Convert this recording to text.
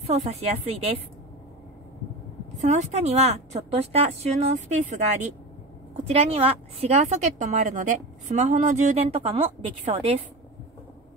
操作しやすいです。その下にはちょっとした収納スペースがあり、こちらにはシガーソケットもあるので、スマホの充電とかもできそうです。